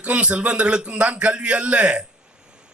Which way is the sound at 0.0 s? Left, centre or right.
Right.